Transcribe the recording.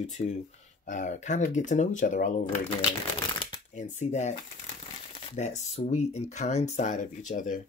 To kind of get to know each other all over again and see that sweet and kind side of each other.